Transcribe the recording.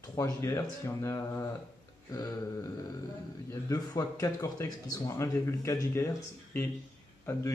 3 GHz, il y en a il y a deux fois 4 Cortex qui sont à 1,4 GHz et à 2